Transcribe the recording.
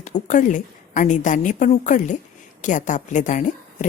उकडले आणि दाणे पण उकडले की आता आपले दाणे.